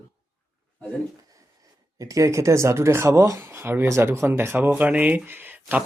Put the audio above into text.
এতিয়া এখেতে যাদু দেখাব আৰু এই যাদুখন দেখাবৰ কাৰণে।